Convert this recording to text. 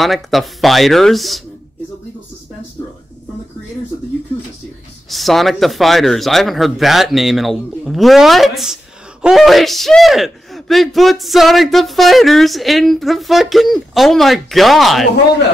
Sonic the Fighters? Is a legal suspense thriller from the creators of the Yakuza series. Sonic the Fighters. I haven't heard that name in a... What? Holy shit! They put Sonic the Fighters in the fucking... Oh my god! Well, hold up.